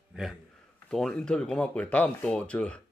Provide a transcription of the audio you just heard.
예. 또 오늘 인터뷰 고맙고요. 다음 또 저.